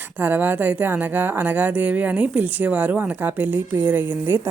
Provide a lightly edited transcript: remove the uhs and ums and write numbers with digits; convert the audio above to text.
తర్వాత అయితే అనగాదేవి అని పిలిచేవారు, అనకాపల్లి పేరు అయ్యింది.